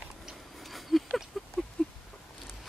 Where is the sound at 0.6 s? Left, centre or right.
Centre.